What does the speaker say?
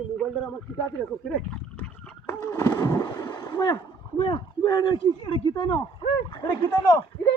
মোবাইলটা আমার কি কাজ রে করছে রে? মায়া মায়া মায়া, এটা কি তাই না? এটা কি তাই না?